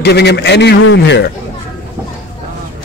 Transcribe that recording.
Giving him any room here.